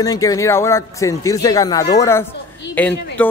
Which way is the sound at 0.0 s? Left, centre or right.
Centre.